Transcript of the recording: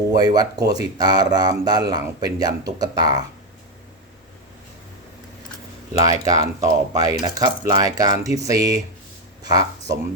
วยวัดโคสิตารามด้านหลังเป็นยันตุ๊กตา รายการต่อไปนะครับ รายการที่ 4 พระสม